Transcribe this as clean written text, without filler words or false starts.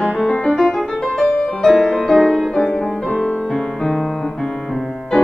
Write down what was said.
(no speech)